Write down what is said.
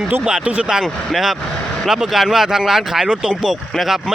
ทุกบาททุกสตางค์นะครับ รับประกันว่าทางร้านขายรถตรงปกนะครับ